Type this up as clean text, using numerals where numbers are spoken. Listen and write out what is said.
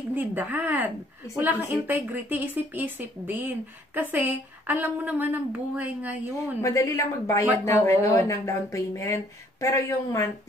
Dignidad. Wala kang integrity, isip-isip din. Kasi alam mo naman ang buhay ngayon. Madali lang magbayad ng down payment. Pero yung monthly